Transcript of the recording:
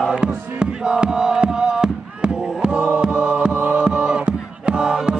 鹿児島。